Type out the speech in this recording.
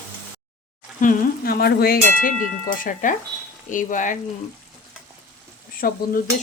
আমার হয়ে গেছে ডিম কষাটা। এবার সব বন্ধুদের।